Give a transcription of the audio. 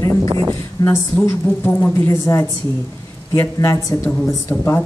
Підтримки на службу по мобілізації 15 листопада.